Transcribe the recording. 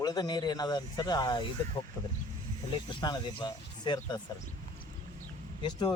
ಉಳಿದ ನೀರು ಏನದ ಸರ್, ಇದಕ್ಕೆ ಹೋಗ್ತದೆ ರೀ, ಇಲ್ಲಿ ಕೃಷ್ಣಾ ನದಿ ಸೇರ್ತದೆ ಸರ್. ಎಷ್ಟು.